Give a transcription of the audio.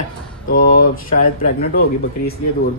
तो शायद प्रेग्नेंट होगी बकरी, इसलिए दूर।